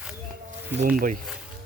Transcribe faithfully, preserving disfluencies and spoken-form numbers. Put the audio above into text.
Bombay.